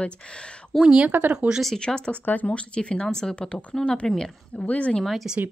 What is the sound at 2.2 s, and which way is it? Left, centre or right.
Speech, left.